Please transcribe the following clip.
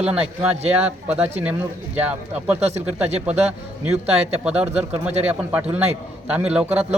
नाही किंवा ज्या पदाची नेमणूक, ज्या अप्पर तहसीलकरिता जे पदं नियुक्त आहेत त्या पदावर जर कर्मचारी आपण पाठवले नाहीत तर आम्ही लवकरात लवकर.